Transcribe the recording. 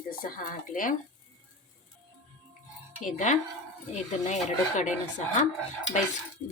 ಇದು ಸಹ ಆಗಲಿ. ಈಗ ಇದನ್ನು ಎರಡು ಕಡೆಯೂ ಸಹ.